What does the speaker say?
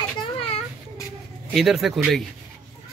इधर से खुलेगी।